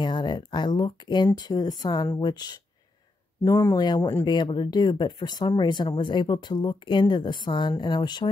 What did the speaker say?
At it, I look into the sun, which normally I wouldn't be able to do, but for some reason I was able to look into the sun, and I was showing